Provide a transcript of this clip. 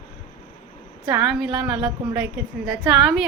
சாமிலாம் நல்லா கும்பிட வைக்க செஞ்சா. சாமி.